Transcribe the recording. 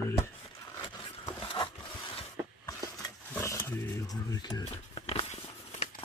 Ready. Let's see what we get.